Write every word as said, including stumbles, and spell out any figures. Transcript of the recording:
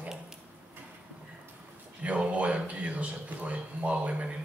Joo, luojan kiitos, että toi malli meni.